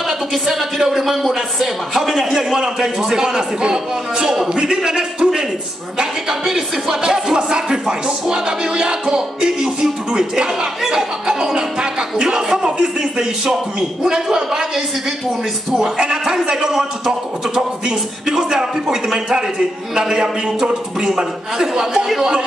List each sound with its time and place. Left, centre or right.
0.3 s music: centre
15.7 s music: centre
20.0 s a man's voice: centre
21.2 s music: centre